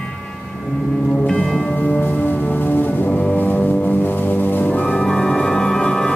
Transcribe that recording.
(no speech)